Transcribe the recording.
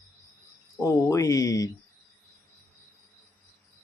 โอ้ย